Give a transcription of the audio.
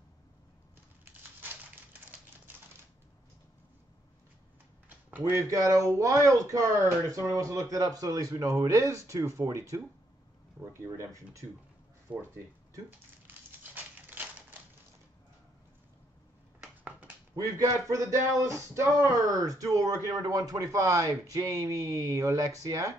We've got a wild card, if somebody wants to look that up, so at least we know who it is. 242. Rookie Redemption 242. We've got for the Dallas Stars, dual rookie number to 125, Jamie Oleksiak.